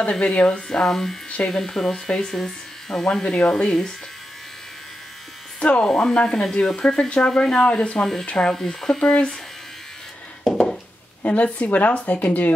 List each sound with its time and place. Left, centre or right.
0.0 s speech: left
0.8 s speech: centre
5.6 s a woman's voice: left
10.4 s a sound: centre
11.2 s a woman's voice: left